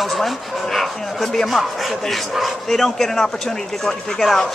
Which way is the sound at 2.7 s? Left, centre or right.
Centre.